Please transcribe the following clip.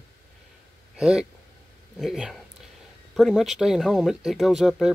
Heck, pretty much staying home, it goes up